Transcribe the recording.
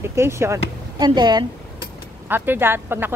Application. And then, after that, pag